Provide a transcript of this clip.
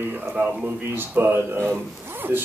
About movies, but this